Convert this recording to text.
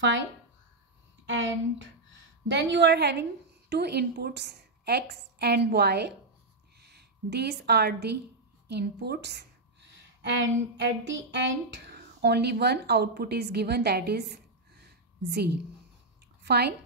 Fine. And then you are having two inputs, X and Y. These are the inputs, and at the end only one output is given, that is Z. Fine.